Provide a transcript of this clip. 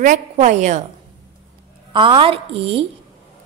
Require. R-E.